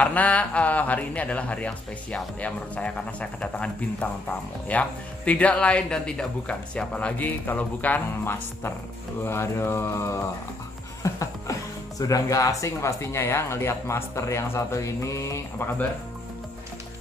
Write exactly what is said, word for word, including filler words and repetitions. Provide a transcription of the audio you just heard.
Karena uh, hari ini adalah hari yang spesial ya menurut saya, karena saya kedatangan bintang tamu ya. Tidak lain dan tidak bukan, siapa lagi kalau bukan Master. Waduh. Sudah nggak asing pastinya ya ngelihat Master yang satu ini. Apa kabar?